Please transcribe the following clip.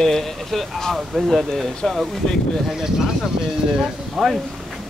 Så, hvad hedder det, så udvekslede han adresser med. Nej.